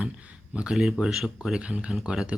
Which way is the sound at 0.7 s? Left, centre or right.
Centre.